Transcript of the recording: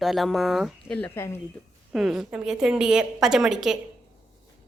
ಅಲ್ಲಮ್ಮ? ಎಲ್ಲ ಫ್ಯಾಮಿಲಿದು. ನಮಗೆ ತಿಂಡಿಗೆ ಪಜಮಡಿಕೆ.